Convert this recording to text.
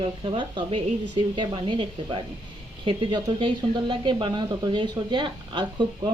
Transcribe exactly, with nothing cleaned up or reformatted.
খাবার, তবে এই রেসিপিটা বানিয়ে দেখতে পারেন। খেতে যতটাই সুন্দর লাগে, বানানো ততটাই সোজা আর খুব কম।